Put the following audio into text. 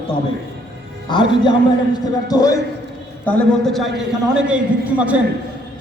হবে। আর যদি আমরা এটা বুঝতে ব্যর্থ হই, তাহলে বলতে চাই যে এখানে অনেকেই ভিকটিম আছেন।